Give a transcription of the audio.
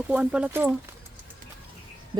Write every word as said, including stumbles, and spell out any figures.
Kuan pala to.